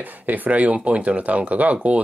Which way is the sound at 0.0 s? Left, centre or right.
Right.